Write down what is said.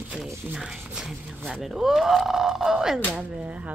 8, 9, 10, 11. Oh, 11.